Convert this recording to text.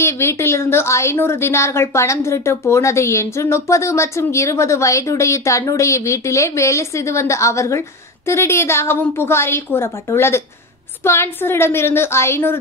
வீட்டிலிருந்து 500 தினார்கள் பணம் திருட்டு போனது என்று 30 மற்றும் 20 வயதுடைய தன்னுடைய வீட்டிலே வேலை செய்து வந்த அவர்கள் திருடியதாகவும் புகாரில் கூறப்பட்டுள்ளது. ஸ்பான்சரிடமிருந்து 500